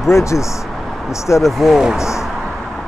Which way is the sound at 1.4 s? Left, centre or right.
Centre.